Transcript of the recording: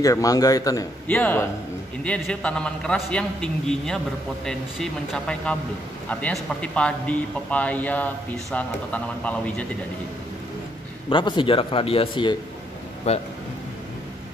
Kayak mangga itu nih. Iya, intinya di situ tanaman keras yang tingginya berpotensi mencapai kabel. Artinya seperti padi, pepaya, pisang, atau tanaman palawija tidak dihitung. Berapa sih jarak radiasi, Pak?